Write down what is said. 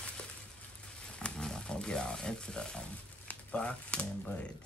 I'm not gonna get out into the unboxing, but